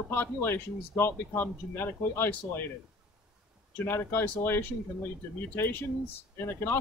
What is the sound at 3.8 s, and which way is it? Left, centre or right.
Speech, left.